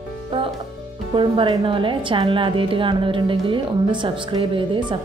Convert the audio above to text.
അപ്പോൾ എപ്പോഴും പറയുന്ന പോലെ ചാനൽ ആദ്യമായിട്ട് കാണുന്നവരുണ്ടെങ്കിൽ ഒന്ന് സബ്സ്ക്രൈബ് ചെയ്ത്.